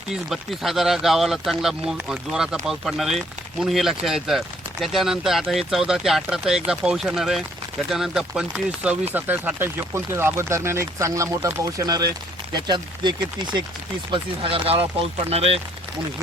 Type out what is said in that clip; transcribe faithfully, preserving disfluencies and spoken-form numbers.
तीस बत्तीस हजार गावाला चांगला मो जोराचा पाऊस पडणार आहे, म्हणून हे लक्षात यायचं. त्याच्यानंतर आता हे चौदा ते अठराचा एकदा पाऊस येणार आहे. त्याच्यानंतर पंचवीस, सव्वीस, सत्तावीस, अठ्ठावीस, एकोणतीस ऑगस्ट दरम्यान एक चांगला मोठा पाऊस येणार आहे. त्याच्यात देखील तीस एक तीस पस्तीस हजार गावाला पाऊस पडणार आहे, म्हणून.